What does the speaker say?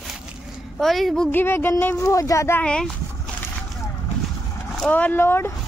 और इस बुग्गी में गन्ने भी बहुत ज़्यादा हैं। ओवरलोड।